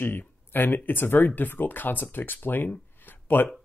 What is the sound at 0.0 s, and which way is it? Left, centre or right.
Speech, left.